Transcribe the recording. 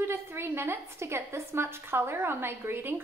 To 3 minutes to get this much color on my greeting